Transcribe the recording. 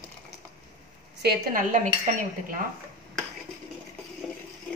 சேர்த்து நல்லா மிக்ஸ் பண்ணி விட்டுக்கலாம்.